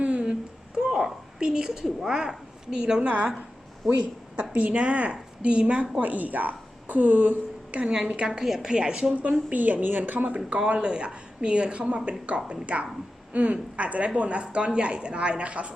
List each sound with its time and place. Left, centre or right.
0.2 s a sound: centre
1.4 s a woman's voice: right
3.1 s a woman's voice: right
6.0 s a woman's voice: right
7.9 s a woman's voice: right
8.3 s a woman's voice: centre
8.7 s a woman's voice: right
9.1 s a woman's voice: right
10.7 s a woman's voice: right